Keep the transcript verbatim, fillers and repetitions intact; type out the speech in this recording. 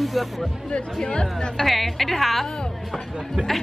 Okay, I did half.